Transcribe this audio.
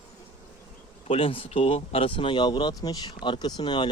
Polen stoğu arasına yavru atmış. Arkasına.